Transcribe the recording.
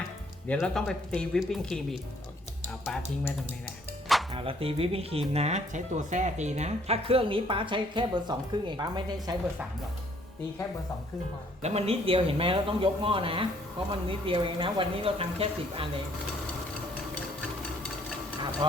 เดี๋ยวเราต้องไปตีวิปปิ้งครีมอีกเอาปลาทิ้งไว้ตรงนี้นะ เราตีวิปปิ้งครีมนะ ใช้ตัวแส้ตีนะ ถ้าเครื่องนี้ป้าใช้แค่เบอร์2ครึ่งเองป้าไม่ได้ใช้เบอร์3หรอก ตีแค่เบอร์2ครึ่งพอ แล้วมันนิดเดียวเห็นไหมเราต้องยกหม้อนะ เพราะมันนิดเดียวเองนะ วันนี้เราทำแค่10อันเอง พอ